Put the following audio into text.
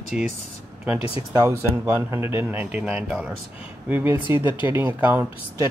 Is $26,199. We will see the trading account.